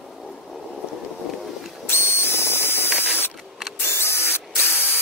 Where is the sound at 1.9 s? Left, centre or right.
Left.